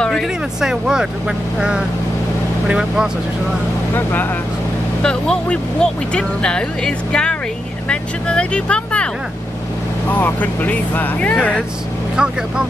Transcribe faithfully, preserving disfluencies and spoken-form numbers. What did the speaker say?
He didn't even say a word when uh, when he went past us. He was like, No matter. But what we what we didn't know is Gary mentioned that they do pump out. Yeah. Oh, I couldn't believe that. Yeah. Because we can't get a pump.